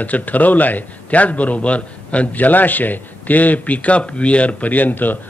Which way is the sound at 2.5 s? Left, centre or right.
Left.